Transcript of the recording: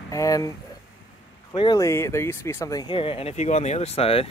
And clearly there used to be something here, and if you go on the other side,